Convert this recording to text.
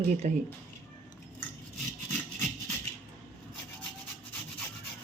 घेत आहे.